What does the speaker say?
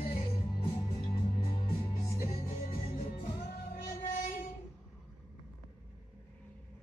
Standing in the pouring rain.